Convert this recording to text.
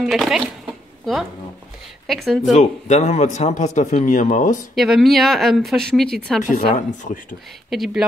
Gleich weg. So. Weg sind sie. So, dann haben wir Zahnpasta für Mia Maus. Ja, bei mir verschmiert die Zahnpasta. Piratenfrüchte. Ja, die blaue.